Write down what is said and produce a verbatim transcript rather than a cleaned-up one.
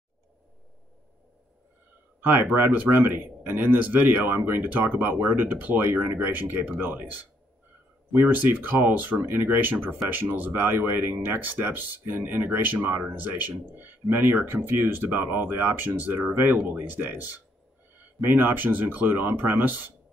Hi, Brad with Remedy, and in this video I'm going to talk about where to deploy your integration capabilities. We receive calls from integration professionals evaluating next steps in integration modernization. Many are confused about all the options that are available these days. Main options include on-premise,